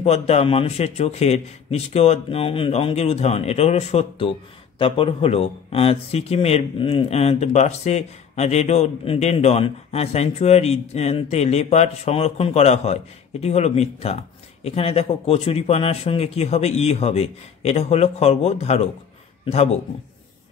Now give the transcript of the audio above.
পর্দা মানুষের চোখের নিষ্ক্রিয় অঙ্গের উদাহরণ, এটা হলো সত্য। তারপর হলো সিকিমের বার্সে রেডোডেন্ড্রন স্যাংচুয়ারিতে লেপার্ড সংরক্ষণ করা হয়, এটি হলো মিথ্যা। এখানে দেখো কচুরিপানার সঙ্গে কি হবে? ই হবে, এটা হলো খর্বধারক ধাবক।